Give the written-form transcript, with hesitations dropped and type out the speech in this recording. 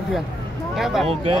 Thuyền. Ok.